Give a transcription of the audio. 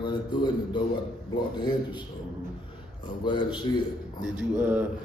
Running through it, and the door I blocked the hinges. So I'm glad to see it. Did you?